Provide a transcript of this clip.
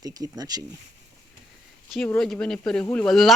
Кіт на чині. Ті вроді би не перегулювали.